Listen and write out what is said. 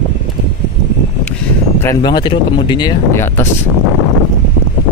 Keren banget itu kemudinya ya di atas.